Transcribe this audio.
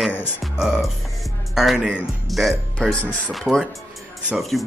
Of earning that person's support. So if you